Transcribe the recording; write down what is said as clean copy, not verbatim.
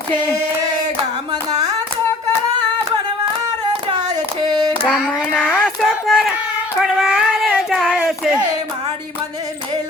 છે. ગામના છોકરા ભણવાર જાય છે. ગામના છોકરા ભણવારે જાય છે. માડી મને મેલ.